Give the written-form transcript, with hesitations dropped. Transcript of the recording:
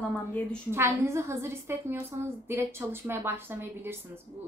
Alamam diye düşünüyorum. Kendinizi hazır hissetmiyorsanız direkt çalışmaya başlamayabilirsiniz. Bu